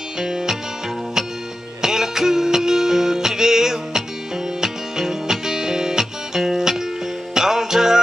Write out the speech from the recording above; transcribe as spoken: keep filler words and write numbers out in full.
In a Coupe de Ville. On top.